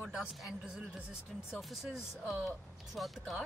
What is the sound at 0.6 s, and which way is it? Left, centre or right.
Speech, centre.